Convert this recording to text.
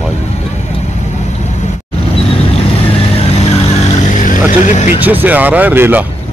अच्छा जी, पीछे से आ रहा है रेला।